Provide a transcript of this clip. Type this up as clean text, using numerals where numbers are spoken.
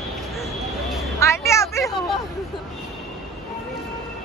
Aunty, आप।